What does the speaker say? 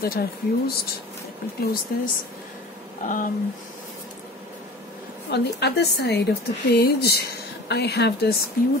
That I've used. Let me close this. On the other side of the page, I have this beautiful